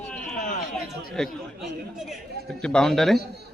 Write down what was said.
একটি বাউন্ডারি।